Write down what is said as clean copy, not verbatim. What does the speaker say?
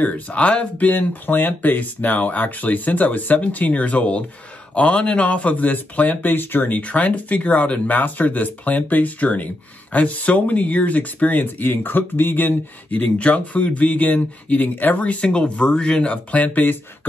I've been plant-based now, actually, since I was 17 years old, on and off of this plant-based journey, trying to figure out and master this plant-based journey. I have so many years experience eating cooked vegan, eating junk food vegan, eating every single version of plant-based,